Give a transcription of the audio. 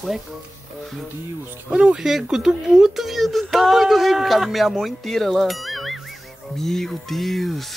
Cueca. Meu Deus, que Olha o rego do Boto, viado. O tamanho do rego. Cabe minha mão inteira lá. Meu Deus.